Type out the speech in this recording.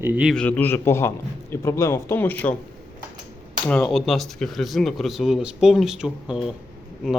І їй вже дуже погано. І проблема в тому, що одна з таких резинок розвалилась повністю. На